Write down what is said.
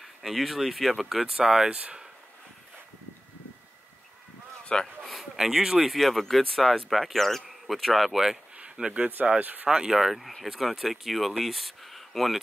And usually if you have a good size, sorry, and usually if you have a good size backyard with driveway and a good size front yard, it's going to take you at least 1 to